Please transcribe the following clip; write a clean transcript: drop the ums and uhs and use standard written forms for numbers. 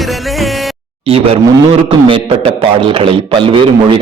இவர் 300க்கும் மேற்பட்ட பாடல்களை பல்வேறு மொழிகளில்.